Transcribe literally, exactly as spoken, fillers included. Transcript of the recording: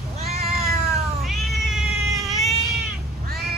(no speech)